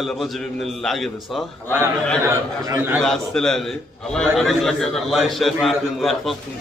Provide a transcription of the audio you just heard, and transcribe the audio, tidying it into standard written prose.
الرجبي من العقبة صح؟ الحمد لله على السلامة. الله يشافيكم ويحفظكم.